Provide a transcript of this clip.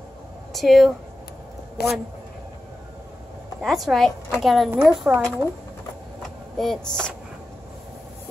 2, 1. That's right, I got a Nerf rival. It's